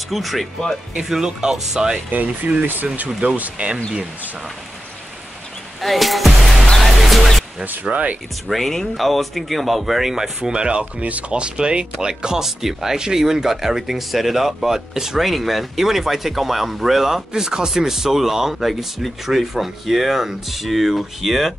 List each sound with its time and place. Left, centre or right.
0.1 s speech: centre
2.0 s speech: right
5.8 s music: centre
7.8 s speech: right
8.5 s speech: centre